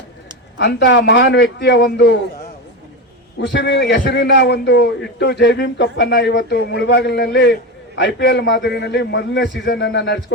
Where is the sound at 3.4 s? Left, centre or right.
Left.